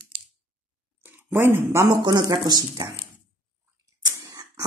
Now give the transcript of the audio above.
Bueno, vamos con otra cosita.